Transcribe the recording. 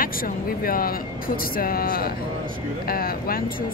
Action, we will put the 1, 2,